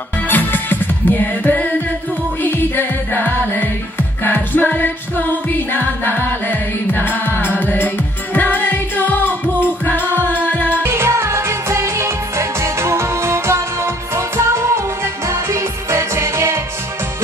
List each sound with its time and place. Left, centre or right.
0.3 s music: left
10.8 s music: right